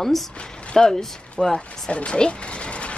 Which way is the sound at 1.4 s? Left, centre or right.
Centre.